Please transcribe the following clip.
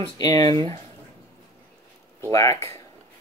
In black.